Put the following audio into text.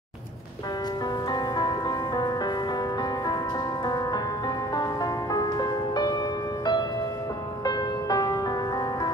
(no speech)